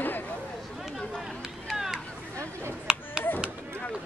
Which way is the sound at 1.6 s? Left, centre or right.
Centre.